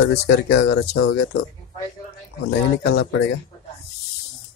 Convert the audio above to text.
Service करके अगर अच्छा हो गया तो वो नहीं निकालना पड़ेगा।